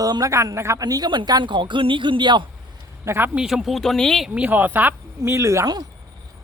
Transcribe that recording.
มแล้วกันนะครับ อันนี้ก็เหมือนกันขอคืนนี้คืนเดียว นะครับ มีชมพูตัวนี้มีห่อซับมีเหลือง